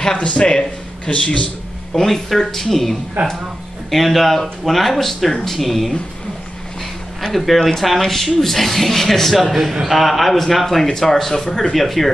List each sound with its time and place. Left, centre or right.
0.4 s speech: left
1.1 s speech: left
2.0 s speech: centre
7.2 s speech: centre